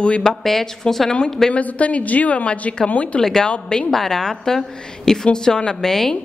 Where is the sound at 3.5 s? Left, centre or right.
Left.